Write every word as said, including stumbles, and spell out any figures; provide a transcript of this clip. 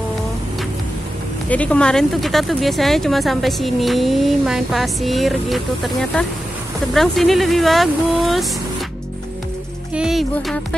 Jadi kemarin tuh kita tuh biasanya cuma sampai sini main pasir gitu. Ternyata seberang sini lebih bagus. Hei, buah apa?